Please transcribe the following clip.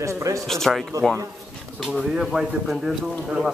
Strike one. Segundo dia vai dependendo.